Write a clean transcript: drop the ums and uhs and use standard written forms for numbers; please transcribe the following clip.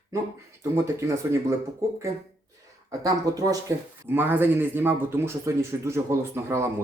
Ну, тому такі на сьогодні були покупки. А там потрошки в магазині не знімав, бо тому що сьогодні щось дуже голосно грала музика.